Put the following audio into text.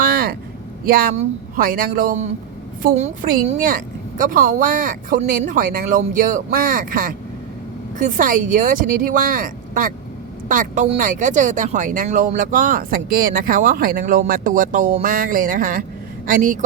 ว่ายำหอยนางรมฟุ้งฟริ้งเนี่ยก็เพราะว่าเขาเน้นหอยนางรมเยอะมากค่ะ คือใส่เยอะชนิดที่ว่าตักตรงไหนก็เจอแต่หอยนางรมแล้วก็สังเกตนะคะ ว่าหอยนางรมมาตัวโตมากเลยนะคะ อันนี้